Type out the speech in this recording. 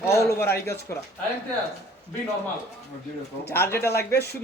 All over আরি কাজ করা। যার যেটা লাগবে।